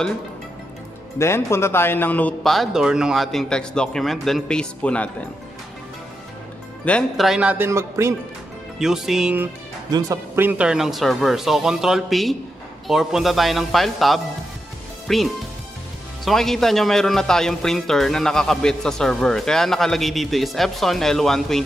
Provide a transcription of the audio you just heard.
Then, punta tayo ng notepad or ng ating text document, then paste po natin. Then, try natin mag-print using dun sa printer ng server. So, Control P or punta tayo ng File tab, print. So, makikita nyo mayroon na tayong printer na nakakabit sa server. Kaya nakalagay dito is Epson L1.